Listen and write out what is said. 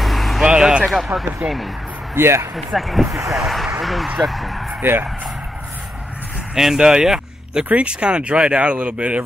But go check out Parker's Gaming. Yeah. His second YouTube channel. In the description. Yeah. And yeah, the creek's kind of dried out a little bit.